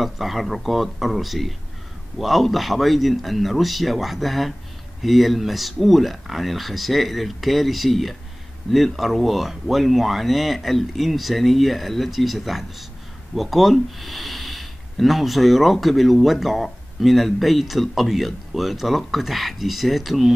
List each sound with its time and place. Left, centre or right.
0.0 s speech: centre